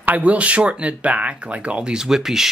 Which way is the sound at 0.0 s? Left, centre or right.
Centre.